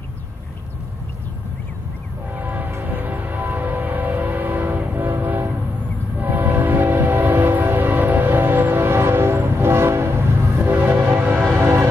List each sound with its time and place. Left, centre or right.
2.3 s train: right
2.8 s music: right
6.1 s train: right
11.5 s music: right